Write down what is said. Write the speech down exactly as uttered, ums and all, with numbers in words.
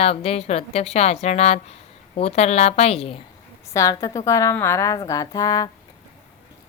उपदेश प्रत्यक्ष आचरणात उतरला पाहिजे. सार्थ तुकाराम महाराज गाथा.